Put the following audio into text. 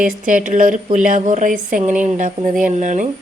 ടേസ്റ്റായിട്ടുള്ള ഒരു പുലാവോ റൈസ് എങ്ങനെ ഉണ്ടാക്കുന്നത് എന്നാണ്.